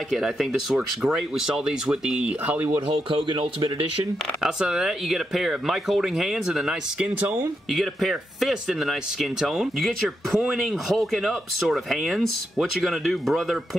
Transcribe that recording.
It. I think this works great. We saw these with the Hollywood Hulk Hogan Ultimate Edition. Outside of that, you get a pair of mic holding hands in the nice skin tone. You get a pair of fists in the nice skin tone. You get your pointing, hulking up sort of hands. What you gonna do, brother?